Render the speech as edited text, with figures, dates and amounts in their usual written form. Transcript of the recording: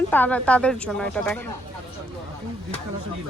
তাদের জন্য এটা দেখেন।